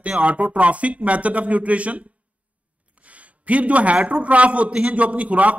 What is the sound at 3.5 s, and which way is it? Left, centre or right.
A man's voice, right.